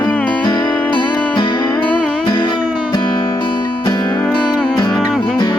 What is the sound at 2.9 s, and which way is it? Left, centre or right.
Music, centre.